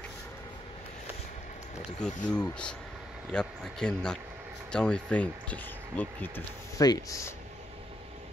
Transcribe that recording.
What a good news. Yep, I cannot tell anything. Just look at the face.